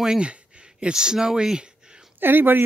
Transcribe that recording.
It's snowy. Anybody